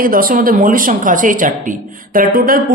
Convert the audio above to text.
থেকে 10-এর মধ্যে মৌলিক সংখ্যা আছে এই 4টি। তাহলে টোটাল।